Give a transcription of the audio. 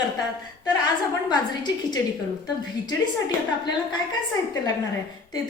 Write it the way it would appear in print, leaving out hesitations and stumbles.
करतात. तर आज आपण बाजरीची खिचडी करू. तर खिचडीसाठी आता आपल्याला काय काय साहित्य लागणार आहे ते.